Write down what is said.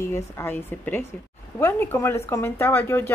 A ese precio. Bueno, y como les comentaba, yo ya